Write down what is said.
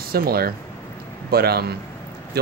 Similar, but the